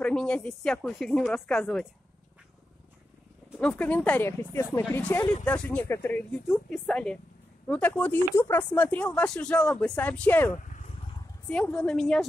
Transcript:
про меня здесь всякую фигню рассказывать. Ну, в комментариях, естественно, кричали, даже некоторые в YouTube писали. Ну, так вот, YouTube рассмотрел ваши жалобы, сообщаю. Всем, кто на меня